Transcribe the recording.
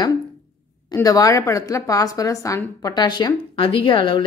இந்த வாழைப்பழத்தில் phosphorus and potassium அதிக அளவில்.